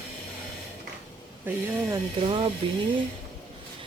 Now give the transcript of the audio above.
Ayan, grabe.